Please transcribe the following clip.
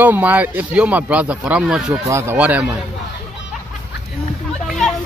If you're my brother, but I'm not your brother, what am I?